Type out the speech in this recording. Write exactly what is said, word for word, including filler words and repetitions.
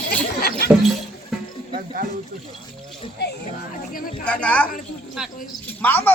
தங்கா, மாமா.